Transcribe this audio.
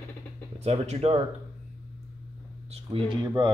If it's ever too dark, squeegee your brush.